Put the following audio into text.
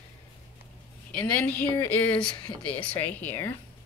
And then here is this right here.